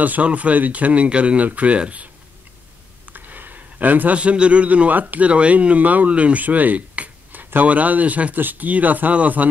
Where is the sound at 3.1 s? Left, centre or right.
Right.